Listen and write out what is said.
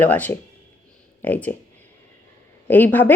আসে। এই যে এইভাবে।